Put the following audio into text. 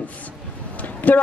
There